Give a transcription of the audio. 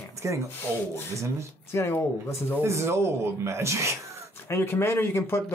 It's getting old, isn't it? It's getting old. This is old. This is old Magic. And your commander, you can put the